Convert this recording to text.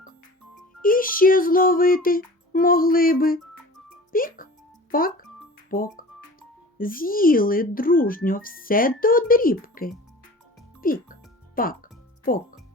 І ще зловити могли би. Пік, пак, пок. З'їли дружньо все до дрібки. Пік, пак, пок.